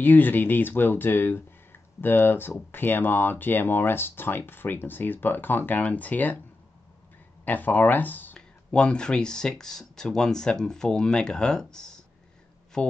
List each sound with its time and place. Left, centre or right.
0.0 s speech: left
7.4 s speech: left
8.4 s speech: centre